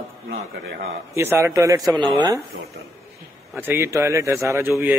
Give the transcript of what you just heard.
ना करे। हाँ, ये सारा टॉयलेट से बना हुआ है टोटल। अच्छा, ये टॉयलेट है सारा जो भी है।